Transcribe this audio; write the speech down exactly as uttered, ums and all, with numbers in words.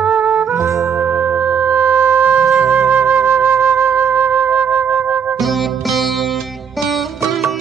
(no speech)